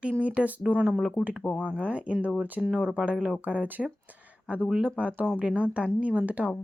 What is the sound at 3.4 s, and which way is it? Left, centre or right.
Speech, right.